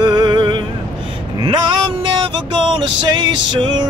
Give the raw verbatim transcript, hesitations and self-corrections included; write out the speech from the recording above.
And I'm never gonna say surrender.